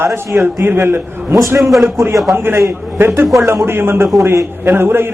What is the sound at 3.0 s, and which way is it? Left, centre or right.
A man's voice, right.